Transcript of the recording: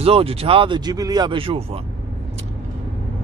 زوجك هذا جيبي لي اياه بشوفه.